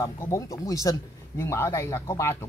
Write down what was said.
Có 4 chủng vi sinh, nhưng mà ở đây là có 3 chủng.